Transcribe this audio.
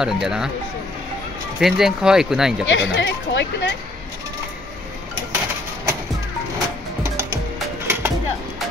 あるんじゃな。全然可愛くないんじゃことな。可愛くない？